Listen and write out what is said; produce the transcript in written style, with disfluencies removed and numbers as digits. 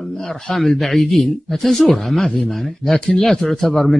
أرحام البعيدين فتزورها ما في مانع، لكن لا تعتبر من.